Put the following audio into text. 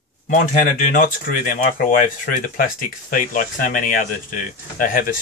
Montana do not screw their microwave through the plastic feet like so many others do. They have a